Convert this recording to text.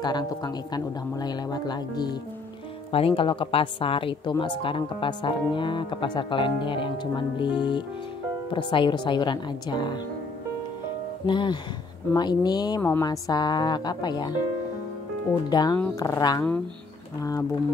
Sekarang tukang ikan udah mulai lewat lagi. Paling kalau ke pasar itu mak sekarang ke pasarnya ke pasar Klender yang cuman beli persayur-sayuran aja. Nah, emak ini mau masak apa ya? Udang kerang bumbu.